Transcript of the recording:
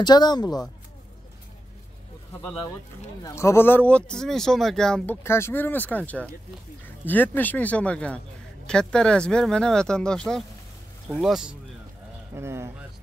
Qanchadan bular? Xabalar 30 mingdan. Xabalar 30 ming so'm ekan. Bu kashmirimiz qancha? 70 ming so'm ekan. Katta razmer mana vatandoshlar. Xullas mana.